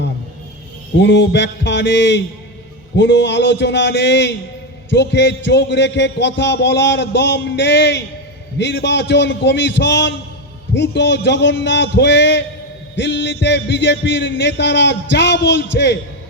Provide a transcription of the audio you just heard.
কোনো ব্যাখ্যা নেই, কোনো আলোচনা নেই, চোখে চোখ রেখে কথা বলার দম নেই। নির্বাচন কমিশন ফুটো জগন্নাথ হয়ে দিল্লিতে বিজেপির নেতারা যা বলছে।